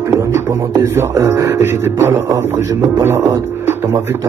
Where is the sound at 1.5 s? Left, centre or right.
Right.